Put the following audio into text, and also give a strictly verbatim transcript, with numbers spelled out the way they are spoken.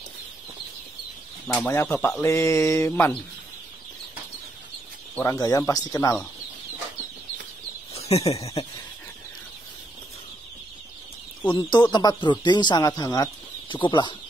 Namanya Bapak Leman. Orang Gayam pasti kenal. Untuk tempat brooding sangat hangat, cukuplah.